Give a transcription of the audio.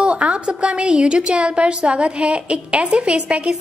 तो आप सबका मेरे YouTube channel पर स्वागत है एक ऐसे फेस पैक के।